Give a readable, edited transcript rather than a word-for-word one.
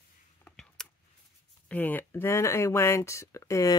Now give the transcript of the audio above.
And then I went in